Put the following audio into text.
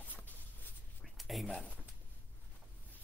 Amen.